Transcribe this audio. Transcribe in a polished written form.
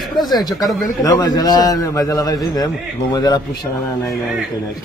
Presente, eu quero ver ele comprar. Não, mas ela vai ver mesmo. Vou mandar ela puxar lá na internet.